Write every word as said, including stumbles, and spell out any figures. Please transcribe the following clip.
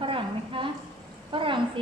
ฝรั่งไหมคะ ฝรั่งสี